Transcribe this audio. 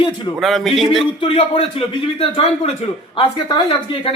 দিয়েছিল, ওনারা মিটিং বিজেপির উত্তরীয় পড়েছিল, বিজেপিতে জয়েন করেছিল, আজকে তারাই আজকে এখানে।